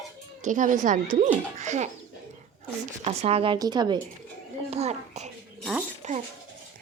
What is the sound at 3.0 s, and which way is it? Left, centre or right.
Speech, right.